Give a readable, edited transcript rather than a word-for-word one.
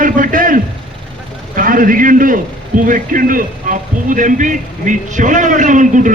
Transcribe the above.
Patel car దిగిండు, పువ్వు ఎక్కిండు, ఆ పువ్వు తెంపి మీ చెవులో పెడదాం అనుకుంటున్నాడు.